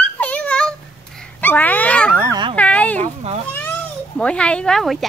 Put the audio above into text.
Wow, hay. Muội hay quá, muội.